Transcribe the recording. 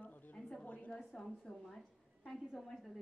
And supporting our song so much. Thank you so much.